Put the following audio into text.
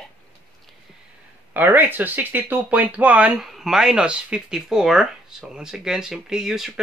Alright, so 62.1 minus 54. So once again, simply use your